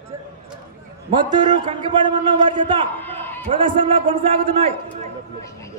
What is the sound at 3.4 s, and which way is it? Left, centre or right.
A man's voice, centre.